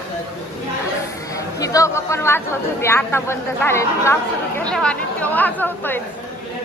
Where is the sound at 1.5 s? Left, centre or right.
Centre.